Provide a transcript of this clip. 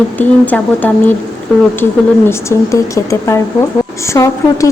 দিন যাবত আমি রুটিগুলো নিশ্চিন্তে খেতে পারবো। সব রুটি।